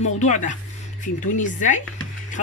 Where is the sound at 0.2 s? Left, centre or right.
Left.